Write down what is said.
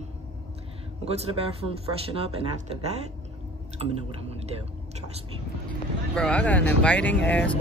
I'm going to the bathroom, freshen up, and after that, I'm gonna know what I'm gonna do. Trust me. Bro, I got an inviting ass.